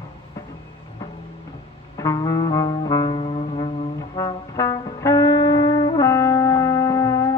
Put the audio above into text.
(no speech)